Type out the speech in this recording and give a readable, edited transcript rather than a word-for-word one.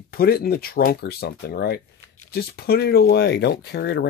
Put it in the trunk or something, right? Just put it away. Don't carry it around.